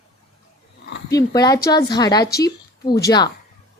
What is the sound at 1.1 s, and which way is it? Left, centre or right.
A woman's voice, centre.